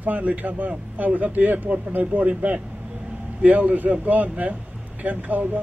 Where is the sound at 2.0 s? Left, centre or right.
Right.